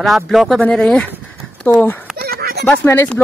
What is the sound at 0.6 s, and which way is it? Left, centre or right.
Speech, centre.